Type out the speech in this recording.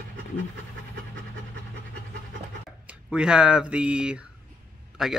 We have the, I guess,